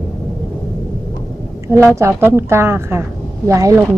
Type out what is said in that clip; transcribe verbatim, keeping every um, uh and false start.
แล้วเราจะเอาต้นกล้าค่ะ ย้ายลง